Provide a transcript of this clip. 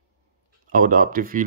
Aber da habt ihr viele.